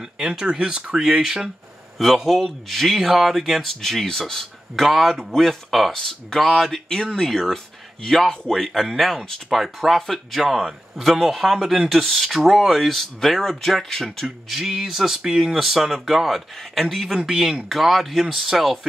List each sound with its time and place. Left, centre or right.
0.0 s speech: centre
4.8 s speech: centre
8.7 s speech: centre
14.5 s speech: centre
15.5 s speech: centre
17.0 s speech: centre